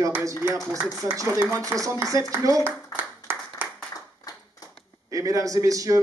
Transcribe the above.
Brésilien pour cette ceinture des moins de 77 kilos. Et mesdames et messieurs,